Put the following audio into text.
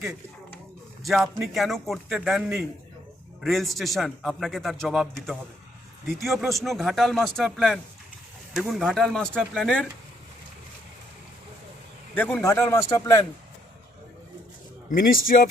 যে আপনি কেন করতে দেননি রেল স্টেশন, আপনাকে তার জবাব দিতে হবে। দ্বিতীয় প্রশ্ন, ঘাটাল মাস্টার প্ল্যান। দেখুন ঘাটাল মাস্টার প্ল্যানের, দেখুন Ghatal master plan, ministry of